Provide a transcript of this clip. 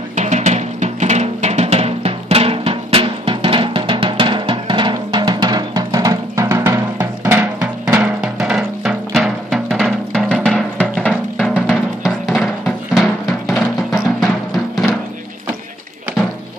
(no speech)